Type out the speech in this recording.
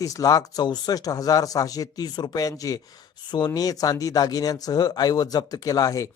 31,64,630 रुपयांचे सोने चांदी दागिन्यांसह ऐवज जप्त केला आहे.